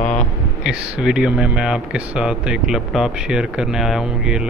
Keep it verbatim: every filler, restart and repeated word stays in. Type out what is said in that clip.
इस वीडियो में मैं आपके साथ एक लैपटॉप शेयर करने आया हूँ। ये।